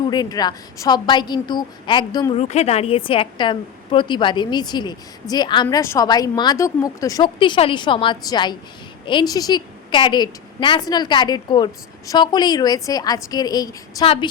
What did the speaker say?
স্টুডেন্টরা সবাই কিন্তু একদম রুখে দাঁড়িয়েছে একটা প্রতিবাদে মিছিলে, যে আমরা সবাই মাদক মুক্ত শক্তিশালী সমাজ চাই। NCC cadet, National Cadet Corps সকলেই রয়েছে আজকের এই 26।